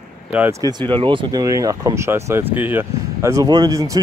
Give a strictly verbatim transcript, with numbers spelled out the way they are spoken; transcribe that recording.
Ja, jetzt geht's wieder los mit dem Regen. Ach komm, scheiße, jetzt geh hier. Also sowohl mit diesen